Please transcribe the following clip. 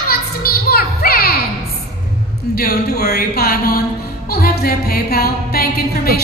Wants to meet more friends. Don't worry, Paimon. We'll have their PayPal, bank information.